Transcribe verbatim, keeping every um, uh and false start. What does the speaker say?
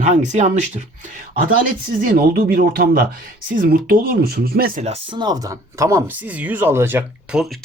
Hangisi yanlıştır? Adaletsizliğin olduğu bir ortamda siz mutlu olur musunuz? Mesela sınavdan, tamam, siz yüz alacak.